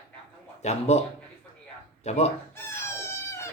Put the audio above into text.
จัมโบ้ จัมโบ้